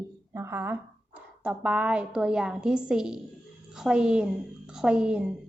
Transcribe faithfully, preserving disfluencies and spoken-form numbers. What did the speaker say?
นะคะ ต่อไปตัวอย่างที่ สี่ clean clean.